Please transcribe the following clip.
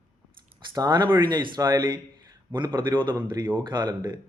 സ്ഥാനമൊഴിഞ്ഞ Israeli മുൻ പ്രതിരോധ മന്ത്രി യോവ് ഗാലന്റ്.